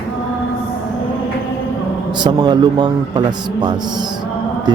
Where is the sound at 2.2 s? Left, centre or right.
Centre.